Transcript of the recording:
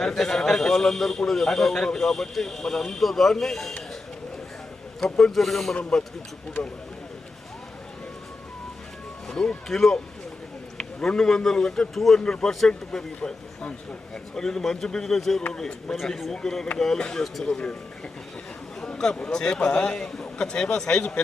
వాళ్ళందరూ కూడా చెప్తా ఉన్నారు. కాబట్టి మరి అంత దాన్ని తప్పనిసరిగా మనం బతికించుకుందాం. ఇప్పుడు కిలో 200 అంటే 200% పెరిగిపోయింది. మరి ఇది మంచి బిజినెస్ రోడ్డు. మరి మీకు ఊకరైనా గాలి చేస్తున్నారు. ఒక్క చేప సైజు.